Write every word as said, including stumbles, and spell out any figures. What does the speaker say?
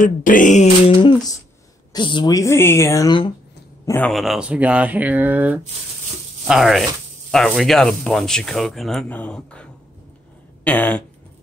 Beans, because we vegan. You know what else we got here? Alright, alright, we got a bunch of coconut milk. And